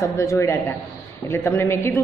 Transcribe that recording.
શબ્દ જોડ્યા હતા. એટલે તમને મેં કીધું.